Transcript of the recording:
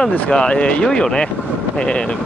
なんですが、いよいよね、